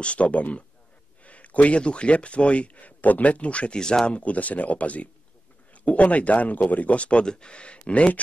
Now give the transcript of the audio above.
S tobom. Koji jedu hljeb tvoj, podmetnuše ti zamku da se ne opazi. U onaj dan, govori Gospod, neću